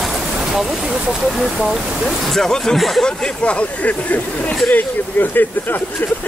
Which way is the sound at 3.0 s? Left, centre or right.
Left.